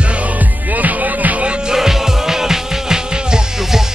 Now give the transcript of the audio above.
Fuck the fuck.